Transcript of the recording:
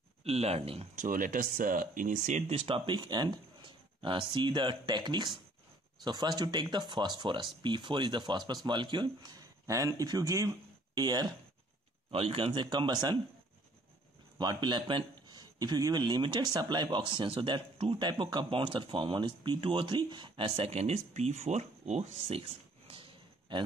learning. So let us initiate this topic and see the techniques. So first you take the phosphorus. P4 is the phosphorus molecule, and if you give air, or you can say combustion, what will happen? If you give a limited supply of oxygen, so that two type of compounds are formed. One is P2O3 and second is P4O6. And